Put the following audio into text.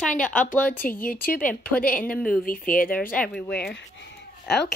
Time to upload to YouTube and put it in the movie theaters everywhere. Okay.